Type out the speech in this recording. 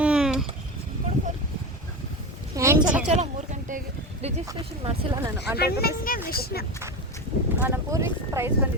ಚಲೋ ಚಲೋ, 3 ಗಂಟೆಗೆ ರಿಜಿಸ್ಟ್ರೇಷನ್ ಮಾಡಿಸಿಲ್ಲ ನಾನು. 100 ರುಪೀಸ್. ವಿಷ್ಣು. ನಮ್ಮ ಪೂರ್ವಿಕ್ ಪ್ರೈಸ್ ಬಂದಿದೆ.